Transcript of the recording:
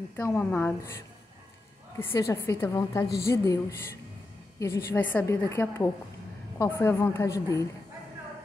Então, amados, que seja feita a vontade de Deus. E a gente vai saber daqui a pouco qual foi a vontade dele.